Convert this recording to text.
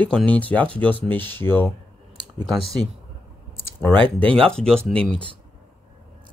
Click on it. You have to just make sure you can see. All right, then you have to just name it.